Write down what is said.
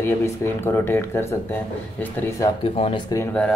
भी स्क्रीन को रोटेट कर सकते हैं। इस तरीके से आपकी फ़ोन स्क्रीन वगैरह।